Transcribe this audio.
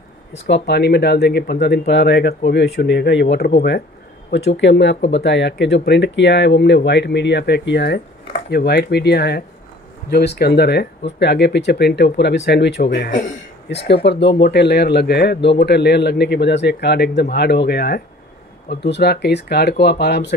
इसको आप पानी में डाल देंगे, 15 दिन पड़ा रहेगा, कोई भी इशू नहीं होगा। ये वाटरप्रूफ है। और चूँकि हमने आपको बताया कि जो प्रिंट किया है वो हमने वाइट मीडिया पे किया है। ये वाइट मीडिया है जो इसके अंदर है, उस पर आगे पीछे प्रिंट है, वो पूरा अभी सैंडविच हो गया है। इसके ऊपर दो मोटे लेयर लग गए। दो मोटे लेयर लगने की वजह से ये कार्ड एकदम हार्ड हो गया है। और दूसरा कि इस कार्ड को आप आराम से